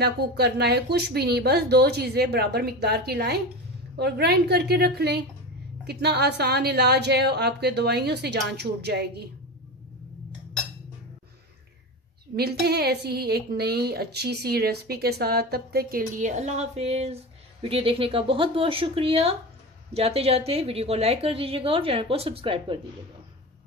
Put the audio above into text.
ना कुक करना है, कुछ भी नहीं, बस दो चीज़ें बराबर मिकदार की लाएं और ग्राइंड करके रख लें। कितना आसान इलाज है, आपके दवाइयों से जान छूट जाएगी। मिलते हैं ऐसी ही एक नई अच्छी सी रेसिपी के साथ, तब तक के लिए अल्लाह हाफिज़। वीडियो देखने का बहुत बहुत शुक्रिया। जाते जाते वीडियो को लाइक कर दीजिएगा और चैनल को सब्सक्राइब कर दीजिएगा।